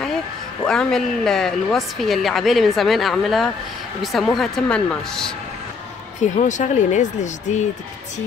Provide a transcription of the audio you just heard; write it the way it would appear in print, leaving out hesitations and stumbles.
واعمل الوصفة اللي عبالي من زمان اعملها، بيسموها تمن ماش. في هون شغله نازله جديد كتير.